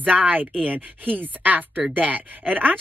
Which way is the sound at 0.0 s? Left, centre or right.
Right.